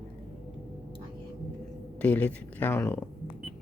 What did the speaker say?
ตีฤทธิ์เจ้าหลู